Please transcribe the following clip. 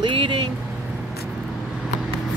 Leading.